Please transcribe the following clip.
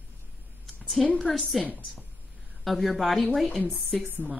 10% of your body weight in 6 months.